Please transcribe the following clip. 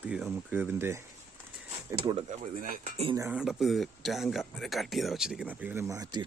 നമുക്ക് ഇതിന്റെ ഇട്ട് കൊടുക്കാം. അപ്പോൾ ഇതിനെ ഈ അടപ്പ് ടാങ്ക കട്ട് ചെയ്താണ് വെച്ചിരിക്കുന്നത്. അപ്പോൾ ഇവനെ മാറ്റി.